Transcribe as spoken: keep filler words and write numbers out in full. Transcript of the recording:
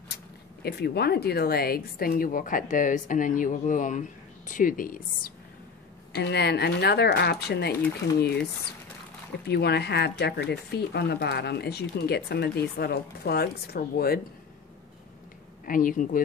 If you want to do the legs, then you will cut those and then you will glue them to these. And then another option that you can use if you want to have decorative feet on the bottom is you can get some of these little plugs for wood and you can glue